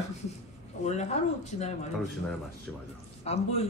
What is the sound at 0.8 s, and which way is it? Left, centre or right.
A woman's voice, left.